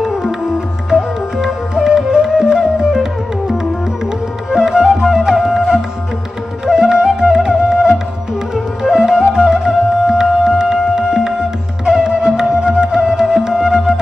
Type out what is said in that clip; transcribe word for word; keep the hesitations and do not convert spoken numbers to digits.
(no speech)